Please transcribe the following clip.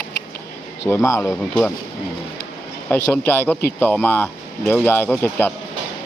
สวยมากเลยเพื่อนๆใครสนใจก็ติดต่อมา เดี๋ยวยายก็จะจัด